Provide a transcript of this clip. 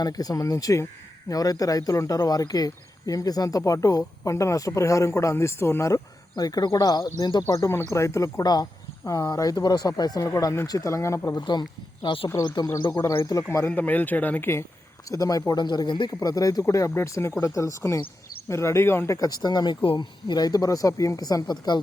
సంబంధించి ఎవరైతే రైతులు ఉంటారో వారికి పిఎం కిసాన్తో పాటు పంట నష్టపరిహారం కూడా అందిస్తూ ఉన్నారు. మరి ఇక్కడ కూడా దీంతో పాటు మనకు రైతులకు కూడా రైతు భరోసా పైసలను కూడా అందించి తెలంగాణ ప్రభుత్వం, రాష్ట్ర ప్రభుత్వం రెండు కూడా రైతులకు మరింత మేలు చేయడానికి సిద్ధమైపోవడం జరిగింది. ఇక ప్రతి రైతు కూడా ఈ అప్డేట్స్ అన్ని కూడా తెలుసుకుని మీరు రెడీగా ఉంటే ఖచ్చితంగా మీకు ఈ రైతు భరోసా, పిఎం కిసాన్ పథకాల.